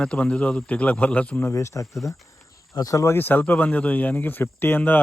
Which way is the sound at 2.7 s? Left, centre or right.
Left.